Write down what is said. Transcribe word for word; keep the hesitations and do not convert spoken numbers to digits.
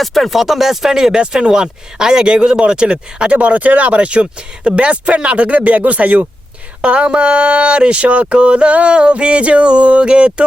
Friend প্রথম best friend best friend one I আগে এগোছে বড় ছেলে। আচ্ছা, বড় ছেলে আবার আসুন তো বেস্ট ফ্রেন্ড নাটক বিয়া করে চাইও। আমার সকল অভিযোগে।